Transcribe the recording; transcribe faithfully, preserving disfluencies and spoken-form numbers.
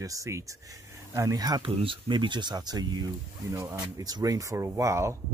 Seat. And it happens maybe just after you, you know, um, it's rained for a while.